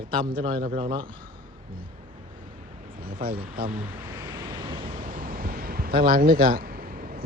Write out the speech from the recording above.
ต่ำจักหน่อยนะพี่น้องเนาะ นี่ สายไฟจากต่ำ ทางหลังนี่กะ